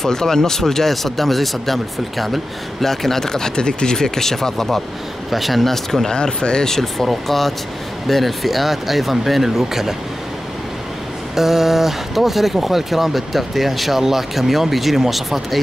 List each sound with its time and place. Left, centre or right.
0.0 s speech: centre
6.1 s speech: left; by 9.9 s centre
11.3 s speech: centre